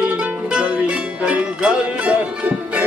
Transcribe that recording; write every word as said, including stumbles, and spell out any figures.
Linda, linda, linda.